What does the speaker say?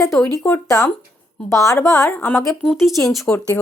তৈরি করতাম, বারবার আমাকে পুঁতি চেঞ্জ করতে হতো।